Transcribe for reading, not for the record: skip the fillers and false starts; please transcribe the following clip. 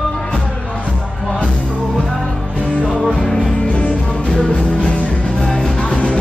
I love someone so well, it's alright. Just come here with me tonight.